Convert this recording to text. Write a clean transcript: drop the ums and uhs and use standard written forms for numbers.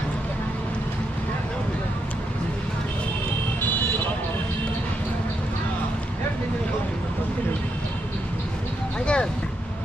Uncle.